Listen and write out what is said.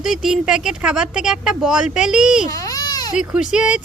তুই 3 প্যাকেট খাবার থেকে একটা বল পেলি, তুই খুশি হয়েছিস?